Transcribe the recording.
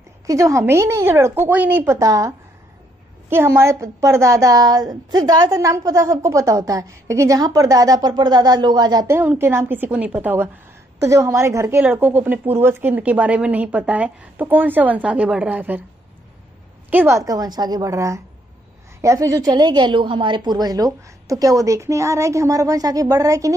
कि जब हमें ही नहीं, जब लड़कों को ही नहीं पता कि हमारे परदादा, सिर्फ दादा तक नाम पता सबको पता होता है, लेकिन जहाँ परदादा पर परदादा लोग आ जाते हैं उनके नाम किसी को नहीं पता होगा। तो जब हमारे घर के लड़कों को अपने पूर्वज के बारे में नहीं पता है तो कौन सा वंश आगे बढ़ रहा है? फिर किस बात का वंश आगे बढ़ रहा है? या फिर जो चले गए लोग हमारे पूर्वज लोग, तो क्या वो देखने आ रहा है कि हमारा वंश आगे बढ़ रहा है कि नहीं?